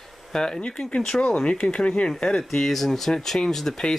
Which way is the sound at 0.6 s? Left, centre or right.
Left.